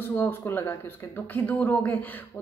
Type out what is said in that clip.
हुआ, उसको लगा कि उसके दुख ही दूर हो गए। वो।